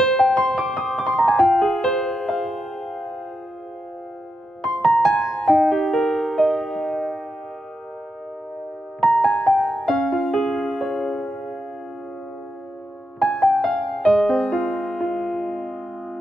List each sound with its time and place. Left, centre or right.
0.2 s music: centre
4.8 s music: centre
5.2 s music: centre
9.0 s music: centre
13.2 s music: centre